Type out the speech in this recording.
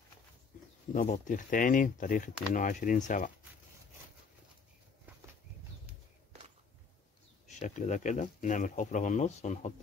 ده بطيخ تاني تاريخ 22/7، بالشكل ده كده. نعمل حفرة في النص ونحط.